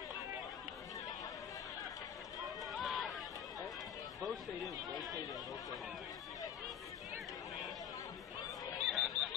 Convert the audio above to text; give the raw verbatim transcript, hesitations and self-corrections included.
Both stayed in. Both stayed in. Both stayed in.